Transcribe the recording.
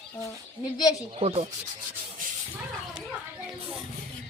89. ખોટો.